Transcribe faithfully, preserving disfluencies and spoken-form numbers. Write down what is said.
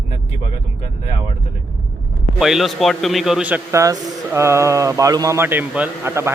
नक्की बघा, तुमका लय आवडतले. पहिलो स्पॉट तुम्ही करू शकतास अं, बाळूमामा टेम्पल. आता.